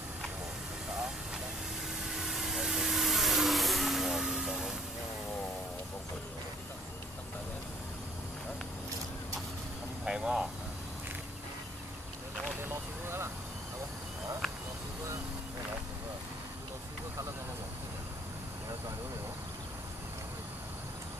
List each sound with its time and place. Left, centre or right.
2.0 s vehicle: centre
10.0 s vehicle: centre
12.6 s vehicle: right